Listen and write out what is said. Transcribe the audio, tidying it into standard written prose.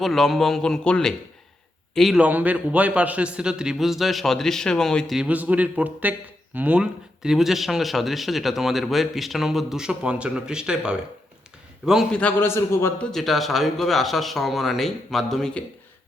লম্ব অঙ্কন করলে এই লম্বের উভয় পার্শ্বস্থিত ত্রিভুজদ্বয় সদৃশ্য এবং ওই ত্রিভুজগুলির প্রত্যেক মূল ত্রিভুজের সঙ্গে সদৃশ্য, যেটা তোমাদের বইয়ের পৃষ্ঠা নম্বর 255 পৃষ্ঠায় পাবে। এবং পিথাগোরাসের উপপাদ্য, যেটা স্বাভাবিকভাবে আসার সম্ভাবনা নেই মাধ্যমিকে।